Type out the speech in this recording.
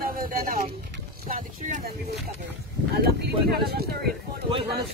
Then plant the tree and then we will cover it. And luckily we had a lot of rainfall.